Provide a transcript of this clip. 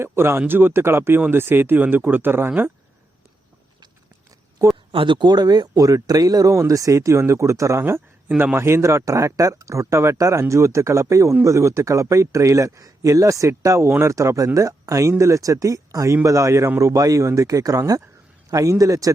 ஒரு 5 கொத்து கலப்பையும் வந்து சேர்த்தி வந்து கொடுத்துட்றாங்க. அது கூடவே ஒரு ட்ரெய்லரும் வந்து சேர்த்தி வந்து கொடுத்துட்றாங்க. இந்த மகேந்திரா டிராக்டர், ரொட்டவேட்டர், 5 கொத்து கலப்பை, 9 கொத்து கலப்பை, ட்ரெய்லர் எல்லாம் செட்டாக ஓனர் தரப்புலேருந்து 5,50,000 ரூபாய் வந்து கேட்குறாங்க. 5 லட்ச.